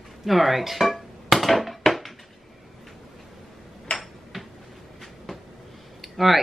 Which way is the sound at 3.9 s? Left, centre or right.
Left.